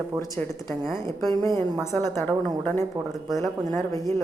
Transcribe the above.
பொரித்து எடுத்துட்டேங்க. எப்போயுமே மசாலா தடவுன உடனே போடுறதுக்கு பதிலாக கொஞ்ச நேரம் வெயிலில்.